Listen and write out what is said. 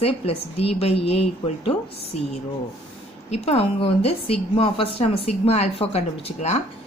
Plus d by a equal to 0. இப்போ அவங்க வந்து சிக்மா, ஃபஸ்ட் நம்ம சிக்மா ஆல்ஃபா கண்டுபிடிச்சிக்கலாம்.